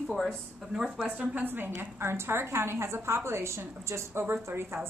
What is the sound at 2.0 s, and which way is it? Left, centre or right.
A woman's voice, right.